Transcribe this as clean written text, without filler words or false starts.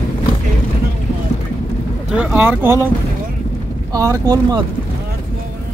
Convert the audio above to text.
अच्छा, आर कोल माद।